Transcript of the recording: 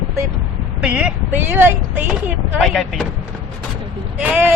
ติด ตี ตีเลยตีหิต ไปไกลตี เอ้